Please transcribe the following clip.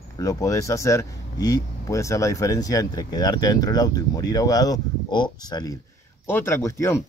Lo podés hacer y puede ser la diferencia entre quedarte dentro del auto y morir ahogado o salir. Otra cuestión.